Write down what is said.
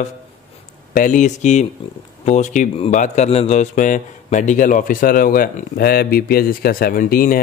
पहली इसकी पोस्ट की बात कर लें तो इसमें मेडिकल ऑफिसर हो गया है, BPS इसका 17 है।